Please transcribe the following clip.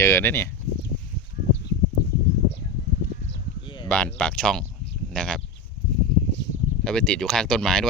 จอนะเนี่ย บ้านปากช่องนะครับ แล้วไปติดอยู่ข้างต้นไม้ด้วย